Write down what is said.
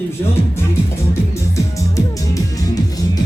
주십시오.